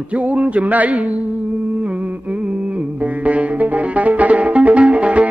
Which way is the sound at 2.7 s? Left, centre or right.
Right.